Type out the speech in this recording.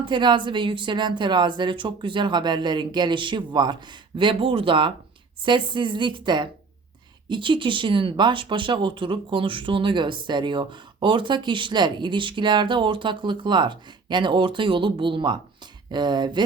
Terazi ve yükselen terazilere çok güzel haberlerin gelişi var. Ve burada sessizlikte iki kişinin baş başa oturup konuştuğunu gösteriyor. Ortak işler, ilişkilerde ortaklıklar, yani orta yolu bulma ve